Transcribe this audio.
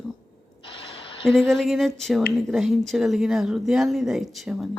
వినగలిగిన చెవుల్ని, గ్రహించగలిగిన హృదయాల్ని దయచేయమని.